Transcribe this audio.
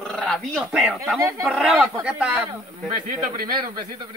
Rabiosa. Pero estamos bravas porque está... Un besito primero, un besito primero.